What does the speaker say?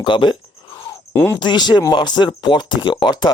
কবে? 29শে মার্চের পর থেকে, অর্থাৎ।